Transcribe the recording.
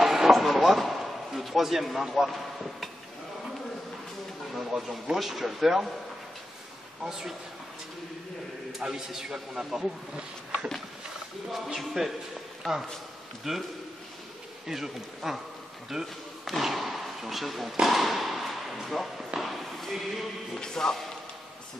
Gauche, main droite. Le troisième, main droite. Main droite, jambe gauche, tu alternes. Ensuite, ah oui, c'est celui-là qu'on n'a pas. Tu fais 1, 2, et je compte. 1, 2, et je compte. Tu enchaînes pendant 30 secondes. D'accord? Donc ça, c'est